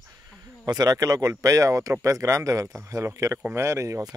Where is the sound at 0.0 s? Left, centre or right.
Right.